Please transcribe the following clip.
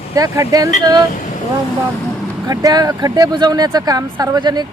त्या खड्ड्यांचं खड्डे बुजवण्याचं काम सार्वजनिक.